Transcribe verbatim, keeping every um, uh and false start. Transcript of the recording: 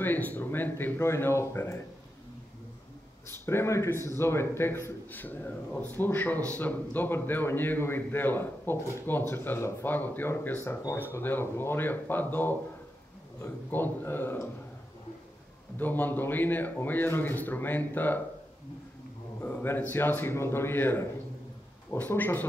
Instrumente i brojne opere. Spremajući se za ovaj tekst, odslušao sam dobar deo njegovih dela, poput koncerta za fagot i orkestar, horsko delo Gloria, pa do, do mandoline, omiljenog instrumenta venecijanskih gondolijera. Odslušao sam